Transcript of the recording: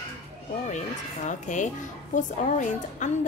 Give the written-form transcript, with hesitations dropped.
Orange. Okay. Put orange under.